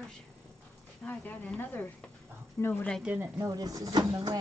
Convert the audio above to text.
I got another note I didn't notice is in the way.